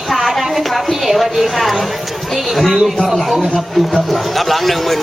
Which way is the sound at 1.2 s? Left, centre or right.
Centre.